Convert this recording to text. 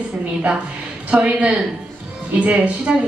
습니다. 저희는 이제 시작이.